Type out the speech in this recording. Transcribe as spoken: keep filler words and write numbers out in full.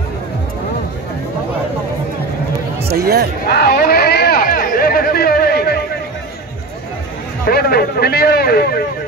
सही है। हाँ हो गई, ये कुश्ती हो गई, छोड़ दो, क्लियर हो गई।